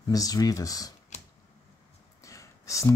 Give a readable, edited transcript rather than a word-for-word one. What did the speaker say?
Misdreavus.